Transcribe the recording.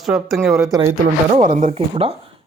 వ్యాప్తంగా ఎవరైతే రైతులు ఉంటారో వారందరికీ కూడా.